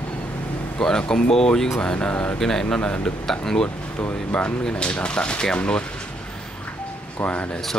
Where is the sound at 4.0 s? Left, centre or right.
Left.